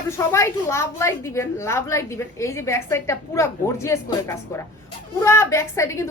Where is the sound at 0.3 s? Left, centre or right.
Centre.